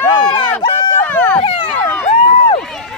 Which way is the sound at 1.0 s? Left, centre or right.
Left.